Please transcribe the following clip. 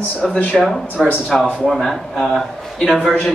Of the show. It's a versatile format. You know, version.